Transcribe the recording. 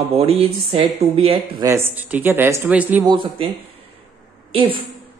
Body is said to be at rest, ठीक है, rest में इसलिए बोल सकते हैं इफ।